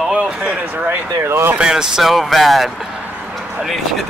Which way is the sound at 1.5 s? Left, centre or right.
Centre.